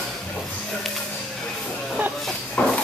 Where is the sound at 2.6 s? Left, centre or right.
Left.